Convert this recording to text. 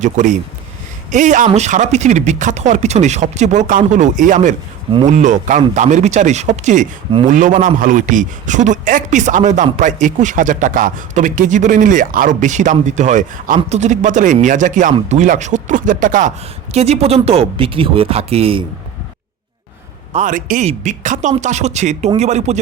করে। এই আম সারা পৃথিবীর বিখ্যাত হওয়ার পিছনে সবচেয়ে বড় কারণ হলো এই আমের মূল্য, কারণ দামের বিচারে সবচেয়ে মূল্যবান আম হলো এটি। শুধু এক পিস আমের দাম প্রায় 21,000 টাকা, তবে কেজি ধরে নিলে আরও বেশি দাম দিতে হয়। আন্তর্জাতিক বাজারে মিয়াজাকি আম 2,70,000 টাকা কেজি পর্যন্ত বিক্রি হয়ে থাকে। আর এই বিখ্যাত আম চাষ হচ্ছে টঙ্গিবাড়ি উপজেলা।